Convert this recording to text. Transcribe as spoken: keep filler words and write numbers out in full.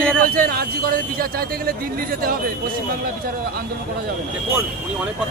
বলছেন আরজি করের বিচার চাইতে গেলে দিল্লি যেতে হবে, পশ্চিমবাংলা বিচার আন্দোলন করা যাবে না। দেখুন, উনি অনেক কথা।